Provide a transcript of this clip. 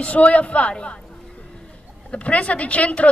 I suoi affari. La presa di centro.